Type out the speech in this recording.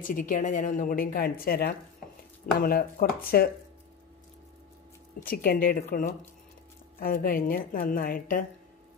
വെച്ചിരിക്കുകയാണ്. ഞാൻ ഒന്നും കൂടിയും കാണിച്ചു തരാം. നമ്മൾ കുറച്ച് ചിക്കന്റെ എടുക്കണു. അത് കഴിഞ്ഞ് നന്നായിട്ട്.